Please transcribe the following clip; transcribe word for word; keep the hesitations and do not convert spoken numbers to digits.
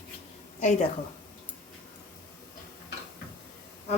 এই দেখো।